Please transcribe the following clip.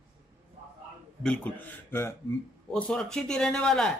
बिल्कुल। वो सुरक्षित ही रहने वाला है।